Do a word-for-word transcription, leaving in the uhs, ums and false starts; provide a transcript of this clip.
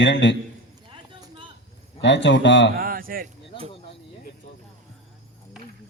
இரண்டு. கேட்ச் அவுட்டா? சரி.